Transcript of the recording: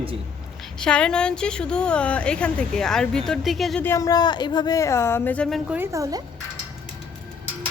ইঞ্চি। 9.5 ইঞ্চি শুধু এখান থেকে। আর ভিতর দিকে যদি আমরা এভাবে মেজারমেন্ট করি তাহলে?